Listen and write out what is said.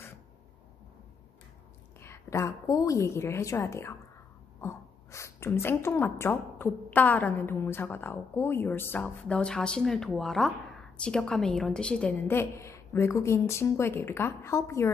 라고 얘기를 해줘야 돼요. 좀 생뚱맞죠? 돕다라는 동사가 나오고 yourself, 너 자신을 도와라. 직역하면 이런 뜻이 되는데 외국인 친구에게 우리가 help.